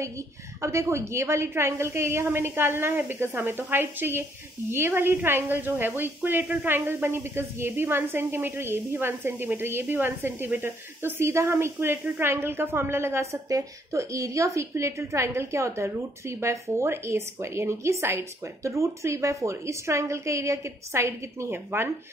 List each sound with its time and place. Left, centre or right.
0.6 s a woman's voice: right